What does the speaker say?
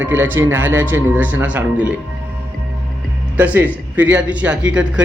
केल्याचे न्यायालयाच्या निदर्शनास आणून दिले. तसेच फिर्यादीची हकीकत खरी.